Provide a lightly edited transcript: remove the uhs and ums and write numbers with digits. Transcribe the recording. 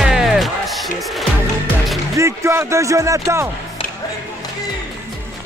Victoire de Jonathan.